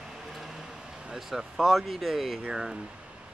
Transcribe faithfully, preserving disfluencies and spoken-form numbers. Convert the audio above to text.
It's a foggy day here in